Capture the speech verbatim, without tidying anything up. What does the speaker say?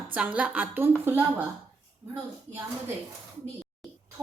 चांगला आतून फुलावा म्हणून यामध्ये मी.